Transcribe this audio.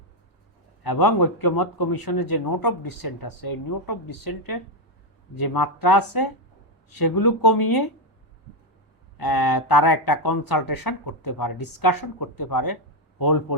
এবং ঐক্যমত কমিশনের যে note of dissent আছে, এই নোট অফ ডিসেন্টের যে মাত্রা আছে সেগুলো কমিয়ে তারা একটা কনসালটেশন করতে পারে, ডিসকাশন করতে পারে হোল।